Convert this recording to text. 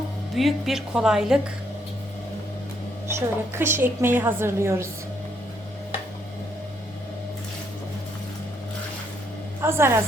Büyük bir kolaylık. Şöyle kış ekmeği hazırlıyoruz. Azar azar.